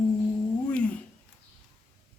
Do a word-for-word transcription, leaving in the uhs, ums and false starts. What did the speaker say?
ย